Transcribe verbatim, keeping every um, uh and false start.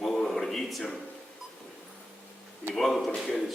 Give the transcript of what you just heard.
Молодогвардійцям, Івану Туркевичу.